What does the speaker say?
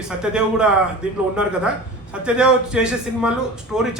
సత్యదేవ్ కూడా దీంట్లో ఉన్నారు కదా. సత్యదేవ్ చేసే సినిమాలు స్టోరీ.